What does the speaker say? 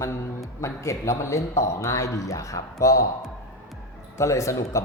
มันเก็บแล้วมันเล่นต่อง่ายดีอะครับ ก็เลยสนุกกับ